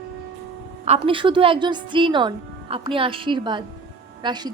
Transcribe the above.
আপনি শুধু একজন স্ত্রী নন, আপনি আশীর্বাদ। রাশিদ।